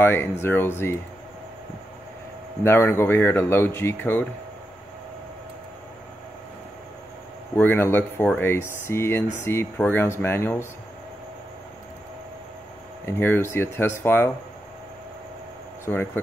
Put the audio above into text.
And 0Z. Now we're going to go over here to load G-code. We're going to look for a CNC programs manuals. And here you'll see a test file. So we're going to click